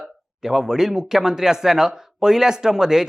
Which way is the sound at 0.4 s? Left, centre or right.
Centre.